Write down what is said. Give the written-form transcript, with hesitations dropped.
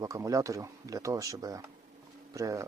Акумуляторів для того, щоб при